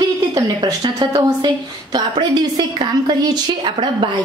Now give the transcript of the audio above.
રીતે તમને પ્રશ્ન થતો હશે. તો આપણે દિવસે કામ કરીએ છીએ આપણા બાહ્ય.